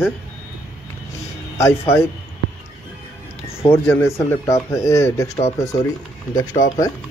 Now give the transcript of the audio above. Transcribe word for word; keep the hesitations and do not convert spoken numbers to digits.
I five fourth generation laptop है, ए desktop है, sorry desktop है।